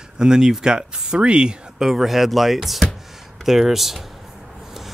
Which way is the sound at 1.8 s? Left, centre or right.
Centre.